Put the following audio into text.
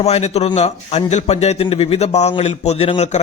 തുടർന്ന് അഞ്ചൽ പഞ്ചായത്തിന്റെ വിവിധ ഭാഗങ്ങളിൽ പൊതുജനങ്ങൾക്ക്.